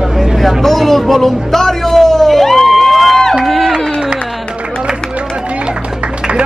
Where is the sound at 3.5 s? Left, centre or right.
Centre.